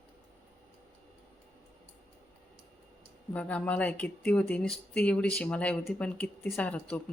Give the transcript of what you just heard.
बघा मलाई किती होती, नुसती एवढीशी मलाई होती, पण किती सारं तूप.